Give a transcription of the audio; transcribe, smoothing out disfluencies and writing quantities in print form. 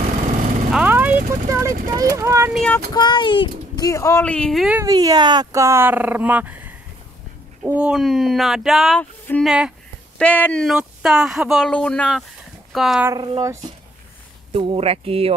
Ai, kun te olitte ihania, kaikki oli hyviä, Karma, Unna, Daphne, Pennu, Tahvo, Luna, Carlos, Tuure.